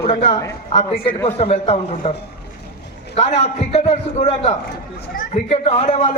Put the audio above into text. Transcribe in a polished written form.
కూడా ఆ క్రికెట్ కోసం వెళ్తూ ఉంటుంటారు. కానీ ఆ క్రికెటర్స్ కూడా, క్రికెట్ ఆడే వాళ్ళు.